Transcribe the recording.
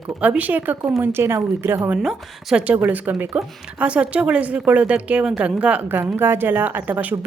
ಅಭಿಷೇಕಕ್ಕೂ ಮುಂಚೆ ನಾವು ವಿಗ್ರಹವನ್ನು ಸ್ವಚ್ಛಗೊಳಿಸ್ಕೊಬೇಕು. ಆ ಸ್ವಚ್ಛಗೊಳಿಸಿಕೊಳ್ಳೋದಕ್ಕೆ ಒಂದು ಗಂಗಾಜಲ ಅಥವಾ ಶುಭ್ರ.